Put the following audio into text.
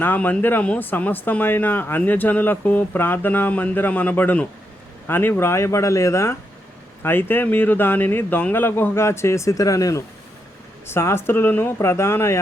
నా మందిరము సమస్తమైన అన్యజనులకు ప్రార్థనా మందిరమనబడును అని వ్రాయబడలేదా? అయితే మీరు దానిని దొంగల గుహగా చేసితిరనెను. శాస్త్రులును ప్రధాన.